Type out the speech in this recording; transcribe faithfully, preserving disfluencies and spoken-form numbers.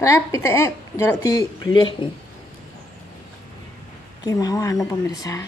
Trep pitike njaluk dibeleh iki. Ki mau anu, pemirsa.